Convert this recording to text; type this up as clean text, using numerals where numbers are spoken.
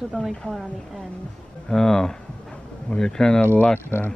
With only color on the ends. Oh, well, you're kind of out of luck then.